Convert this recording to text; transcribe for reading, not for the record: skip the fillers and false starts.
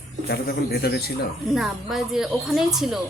তারা তখন ভেতরে ছিল? না, বা যে ওখানেই ছিল।